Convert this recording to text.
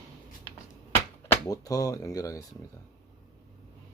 모터 연결하겠습니다.